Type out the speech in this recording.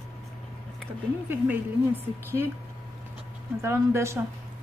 Tá bem vermelhinho esse aqui, mas ela não deixa.